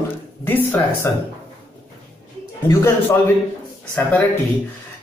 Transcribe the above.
This fraction you can solve it separately.